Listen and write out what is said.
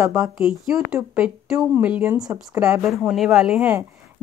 सबा के यूट्यूब पे 2 million subscriber होने वाले हैं।